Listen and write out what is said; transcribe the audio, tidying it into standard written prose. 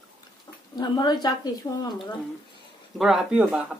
ꯉꯝꯃꯔꯣꯏ, ꯆꯥꯛꯇꯤ ꯁꯨꯡꯉꯝ ꯉꯝꯃꯔꯣꯏ꯫ ꯕꯣꯔꯥ ꯍꯥꯞꯄꯤꯌꯣꯕ꯫